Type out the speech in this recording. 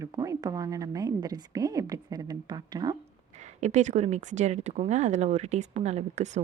இருக்கும். இப்போ வாங்க நம்ம இந்த ரெசிபியை எப்படி செய்கிறதுன்னு பார்க்கலாம். இப்போ இதுக்கு ஒரு மிக்ஸி ஜார் எடுத்துக்கோங்க. அதில் 1 டீஸ்பூன் அளவுக்கு.